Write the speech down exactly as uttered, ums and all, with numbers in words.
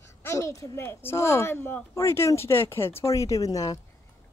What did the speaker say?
I need to make So, one more. What are you doing today, kids? What are you doing there?